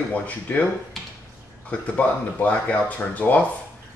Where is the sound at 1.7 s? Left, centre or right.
Centre.